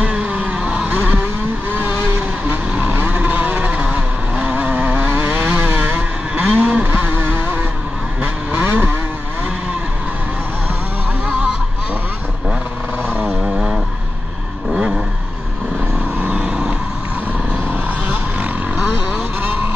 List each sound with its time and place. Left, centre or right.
0.0 s vehicle: right
2.7 s vehicle: right
8.6 s vehicle: right
11.2 s a sound: right
13.4 s vehicle: centre
16.2 s vehicle: right
16.4 s vehicle: centre
18.4 s vehicle: right